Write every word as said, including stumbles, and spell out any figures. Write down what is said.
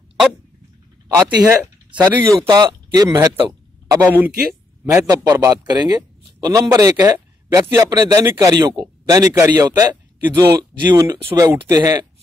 अब आती है शारीरिक योग्यता के महत्व। अब हम उनकी महत्व पर बात करेंगे। तो नंबर एक है, व्यक्ति अपने दैनिक कार्यों को, दैनिक कार्य होता है कि जो जीवन सुबह उठते हैं।